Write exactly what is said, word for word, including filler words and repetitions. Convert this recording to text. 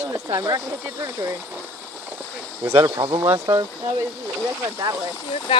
This time we're not gonna hit the observatory. Was that a problem last time? No, we, we actually went that way. That.